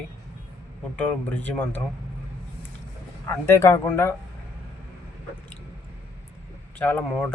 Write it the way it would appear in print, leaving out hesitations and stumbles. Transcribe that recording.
Puttur bridge మాత్రం. అంతేకాకుండా చాలా మోడర్న్.